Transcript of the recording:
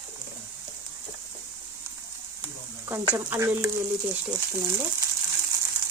కొంచెం అల్లుల్లి వెల్లుల్లి పేస్ట్ వేసుకునండి.